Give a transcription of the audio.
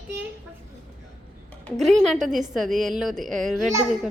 Green అంటే తీస్తుంది, yellow red.